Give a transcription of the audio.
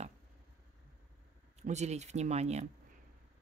Уделить внимание.